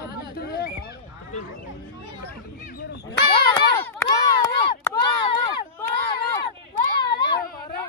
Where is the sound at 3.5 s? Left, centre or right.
Centre.